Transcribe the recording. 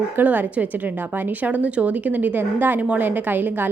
പൂക്കൾ വരച്ച് വെച്ചിട്ടുണ്ട്. അപ്പോൾ അനീഷ് അവിടെ നിന്ന് ചോദിക്കുന്നുണ്ട്, ഇതെന്താ അനുമോളെ എന്റെ കയ്യിലും കാലിലും